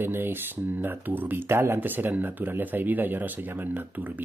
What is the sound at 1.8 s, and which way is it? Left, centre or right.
Speech, right.